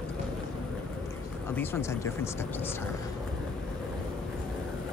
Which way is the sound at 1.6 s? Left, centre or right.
Centre.